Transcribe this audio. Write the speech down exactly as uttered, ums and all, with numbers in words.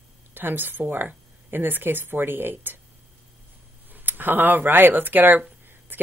times four, in this case forty-eight. All right, let's get our